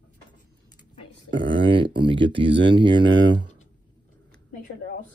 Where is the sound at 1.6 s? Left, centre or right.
Centre.